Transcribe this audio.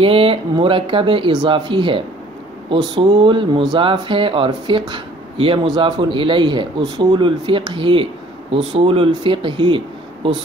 ये मुरक्कब इज़ाफ़ी है, उसूल मुज़ाफ़ है और फ़िक़्ह ये मुज़ाफ़ुन इलैह है। उसूलुल फ़िक़्हि, उसूलुल फ़िक़्हि।